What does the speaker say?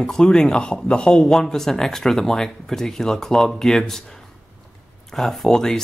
Including the whole 1% extra that my particular club gives for these.